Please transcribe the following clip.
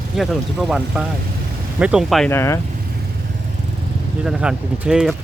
เนี่ยถนนทิพวรรณป้าย ไม่ตรงไปนะ นี่ธนาคารกรุงเทพ